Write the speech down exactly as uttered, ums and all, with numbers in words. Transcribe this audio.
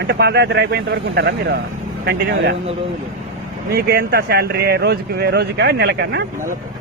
అంటే పాదయాత్ర అయిపోయేంత వరకు ఉంటారా మీరు కంటిన్యూగా? వందల రోజులు. మీకు ఎంత శాలరీ రోజుకి? రోజుకా, నెలకన్నా? నెలకు.